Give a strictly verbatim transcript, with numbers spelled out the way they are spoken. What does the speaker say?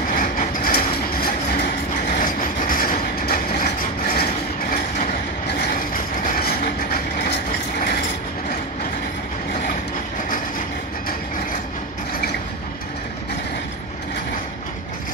(no speech)